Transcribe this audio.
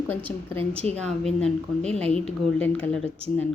కొంచెం క్రంచీగా అవ్విందనుకోండి, light golden colour వచ్చింది.